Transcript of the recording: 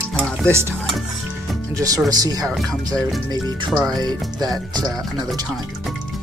this time and just sort of see how it comes out and maybe try that another time.